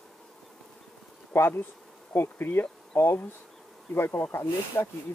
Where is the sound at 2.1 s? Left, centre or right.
Left.